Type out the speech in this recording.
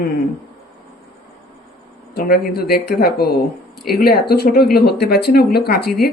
তোমরা কিন্তু দেখতে থাকো। এগুলো এত ছোট, এগুলো ধরতে পারছি না, ওগুলো কাঁচি দিয়ে।